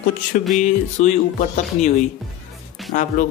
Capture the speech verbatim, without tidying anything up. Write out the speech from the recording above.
कुछ भी सुई ऊपर तक नहीं हुई। आप लोग।